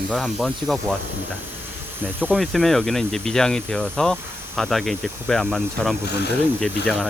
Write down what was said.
걸 한번 찍어 보았습니다. 네, 조금 있으면 여기는 이제 미장이 되어서 바닥에 이제 굽에 안 맞는 저런 부분들은 이제 미장을.